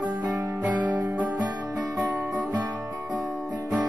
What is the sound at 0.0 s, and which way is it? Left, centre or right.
Music, right.